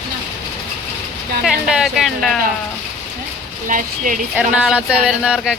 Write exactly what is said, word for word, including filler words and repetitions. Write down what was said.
കണ്ടോ കണ്ടോ? Lush ladies. എറണാകുളത്ത് വരുന്നവർക്കൊക്കെ.